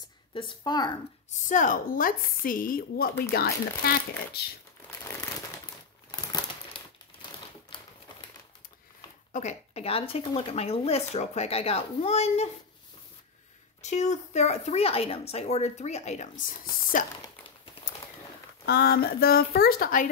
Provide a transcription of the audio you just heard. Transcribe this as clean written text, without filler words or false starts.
This farm. So let's see what we got in the package. Okay, I got to take a look at my list real quick. I got 1, 2, 3 items. I ordered 3 items. So the first item